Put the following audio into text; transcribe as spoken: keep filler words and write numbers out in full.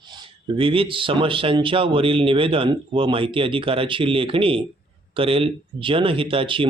विविध समस्यांच्या वरील निवेदन व माहिती अधिकाराची लेखणी करेल जनहिताची.